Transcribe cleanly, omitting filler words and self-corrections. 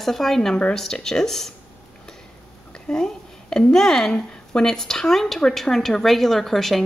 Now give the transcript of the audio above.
Specified number of stitches. Okay, and then when it's time to return to regular crocheting